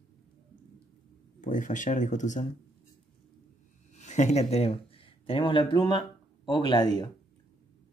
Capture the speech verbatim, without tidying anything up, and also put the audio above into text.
Puede fallar, dijo Tuzán. Ahí la tenemos. Tenemos la pluma o Gladio.